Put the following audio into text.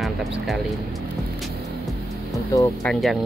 Mantap sekali ini. Untuk panjangnya.